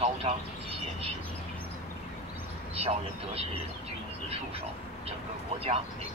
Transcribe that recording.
昭彰，现世无名。小人得势，君子束手，整个国家被。